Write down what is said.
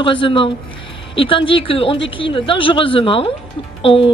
Heureusement. Et tandis qu'on décline dangereusement, on